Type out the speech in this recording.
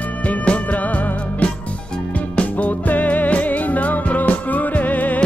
Encontrar. Voltei, não procurei.